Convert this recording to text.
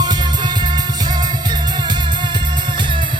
(no speech)